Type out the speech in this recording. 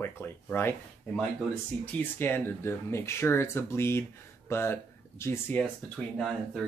Quickly, right? They might go to CT scan to make sure it's a bleed, but GCS between 9 and 13.